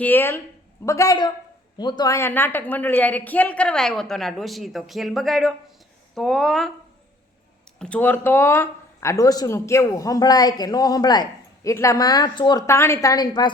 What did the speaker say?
ખેલ બગાડ્યો. હું તો અહીંયા નાટક મંડળી હારે ખેલ કરવા આવ્યો હતો ને આ ડોશી તો ખેલ બગાડ્યો. તો ચોર તો આ ડોશીનું કેવું સંભળાય કે ન સંભળાય એટલામાં ચોર તાણી તાણીને પાછો.